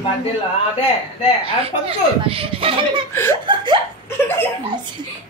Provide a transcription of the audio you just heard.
Birthday lo, de, de, আৰু photo.